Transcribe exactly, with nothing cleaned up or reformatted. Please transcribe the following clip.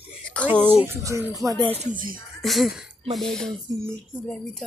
Cold. YouTube channel. My dad sees it. My dad gonna see it. He be like,